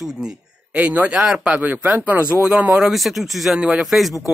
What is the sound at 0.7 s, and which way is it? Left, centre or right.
Speech, centre.